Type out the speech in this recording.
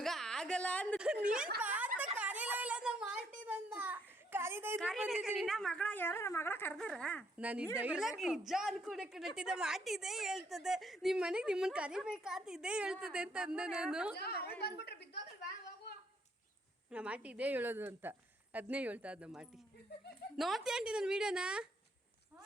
ಆಗಲ್ಲ ಅಂದ್ರೆ ನೀನ್ ಬಾ ಅಂತ ಕರೀಲೇ ಇಲ್ಲ ನಮ್ಮ ಆಂಟಿ ನನ್ನ. ಕರೀದ ಇದ್ರು ಬಂದಿದ್ದೀನಿ. ನಿನ್ನ ಮಗಳ ಯಾರೋ ನಮ್ಮ ಮಗಳ ಕರ್ದಾರ. ನಾನು ಈ ಡೈಲಾಗ್ ನಿಜ ಅನ್ಕೊಂಡೆ ಕಣಟ್ಟಿ, ನಮ್ಮ ಆಂಟಿ ಇದೇ ಹೇಳ್ತದೆ, ನಿಮ್ಮ ಮನೆಗೆ ನಿಮ್ಮನ್ನ ಕರಿಬೇಕಾತ ಇದೇ ಹೇಳ್ತದೆ ಅಂತ ಅಂದೆ ನಾನು. ನಮ್ಮ ಆಂಟಿ ಇದೇ ಹೇಳೋದು ಅಂತ ಅದನ್ನೇ ಹೇಳ್ತಾ ಇದ್ದ ನಮ್ಮ ಆಂಟಿ. ನೋಡ್ತೀಯ ಆಂಟಿ ನನ್ನ ವಿಡಿಯೋನ?